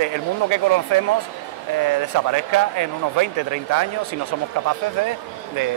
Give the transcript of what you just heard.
El mundo que conocemos desaparezca en unos 20, 30 años si no somos capaces de